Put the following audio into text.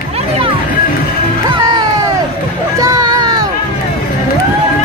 ¡Hey! ¡Chao!